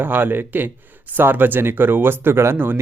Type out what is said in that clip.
ಸಂಗ್ರಹಾಲಯಕ್ಕೆ ಸಾರ್ವಜನಿಕರು ವಸ್ತುಗಳನ್ನು.